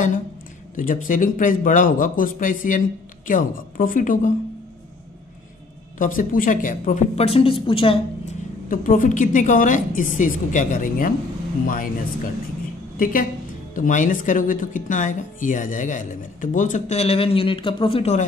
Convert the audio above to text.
है ना। तो जब सेलिंग प्राइस बड़ा होगा कॉस्ट प्राइस से, यानी क्या होगा, प्रॉफिट होगा। तो आपसे पूछा क्या है, प्रॉफिट परसेंटेज पूछा है। तो प्रॉफिट कितने का हो रहा है, इससे इसको क्या करेंगे हम, माइनस कर देंगे, ठीक है। तो माइनस करोगे तो कितना आएगा, ये आ जाएगा 11। तो बोल सकते हो 11 यूनिट का प्रॉफिट हो रहा है।